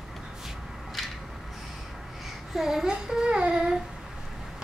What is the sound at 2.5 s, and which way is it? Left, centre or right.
Child singing, centre.